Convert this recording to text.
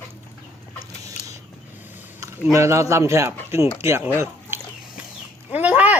แม่เราตำแซ่บกินเกลี้ยงเลย ไม่ใช่